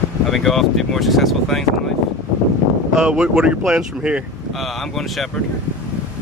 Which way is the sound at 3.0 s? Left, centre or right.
Centre.